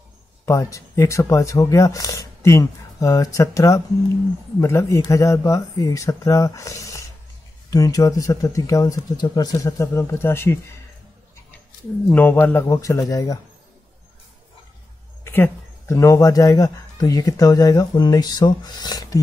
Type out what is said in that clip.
5, 105 हो गया, 3 17 मतलब 1000 बार 17 2 34 17 3 51 17 चौक 68 17 5 85, 9 बार लगभग चला जाएगा। ठीक है, तो 9 बार जाएगा तो ये कितना हो जाएगा 1900। तो।